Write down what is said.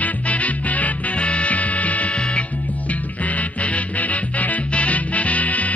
(no speech)